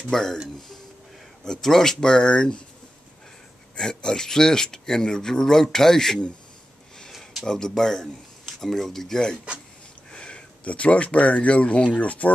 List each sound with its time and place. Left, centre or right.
0.1 s speech: centre
1.4 s speech: centre
3.7 s speech: centre
7.4 s speech: centre; by 12.3 s left